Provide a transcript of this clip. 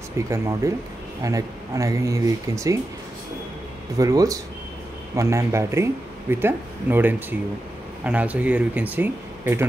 Speaker module, and again here we can see 12 volts 1 amp battery with a NodeMCU, and also here we can see 800